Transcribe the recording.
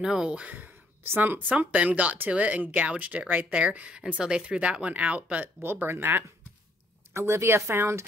know, something got to it and gouged it right there. And so they threw that one out, but we'll burn that. Olivia found